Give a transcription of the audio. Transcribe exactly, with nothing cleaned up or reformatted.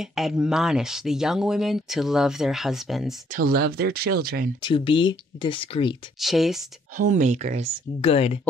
Admonish the young women to love their husbands, to love their children, to be discreet, chaste, homemakers, good,